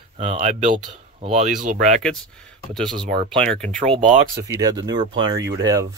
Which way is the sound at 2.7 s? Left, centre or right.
Centre.